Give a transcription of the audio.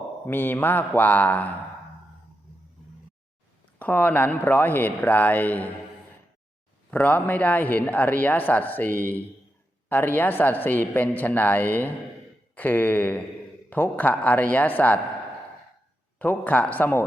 มีมากกว่า ข้อนั้นเพราะเหตุไร เพราะไม่ได้เห็นอริยสัจสี่ อริยสัจสี่เป็นไฉน คือ ทุกขอริยสัจ ทุกขสมุ